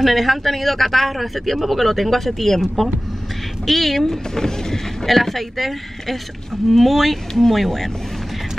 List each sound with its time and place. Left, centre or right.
0.0 s speech: centre
3.6 s speech: centre